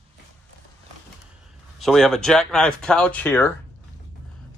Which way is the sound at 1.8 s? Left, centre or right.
Centre.